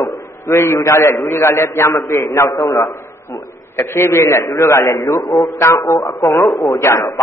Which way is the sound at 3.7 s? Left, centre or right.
Left.